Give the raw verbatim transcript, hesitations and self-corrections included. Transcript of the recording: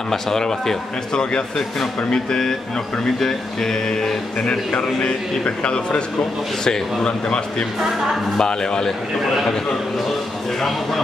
Envasador al vacío. Esto lo que hace es que nos permite, nos permite que tener carne y pescado fresco sí. durante más tiempo. Vale, vale. Llegamos, bueno,